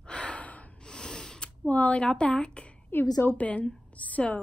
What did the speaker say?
Well, I got back. It was open, so.